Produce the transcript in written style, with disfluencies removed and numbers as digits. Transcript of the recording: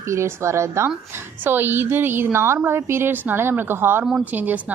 Periods வர்றது தான். So இது நார்மலாகவே பீரியட்ஸ்னாலே நம்மளுக்கு ஹார்மோன் சேஞ்சஸ்னால.